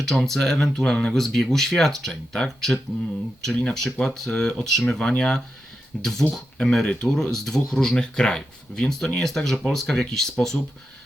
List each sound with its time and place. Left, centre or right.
0.0 s speech: centre